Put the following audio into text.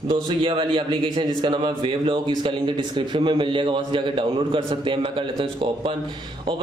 दोस्तों ये वाली एप्लीकेशन जिसका नाम है वेवलॉक, इसका लिंक डिस्क्रिप्शन में मिल जाएगा, वहां से जाकर डाउनलोड कर सकते हैं। मैं कर लेता हूँ इसको ओपन।